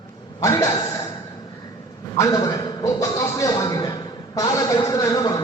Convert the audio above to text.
Adidas ஆண்டவரே ரொம்ப காஸ்ட்லியா வாங்கிட்டேன். காலை கழிச்சு நான் என்ன பண்ண?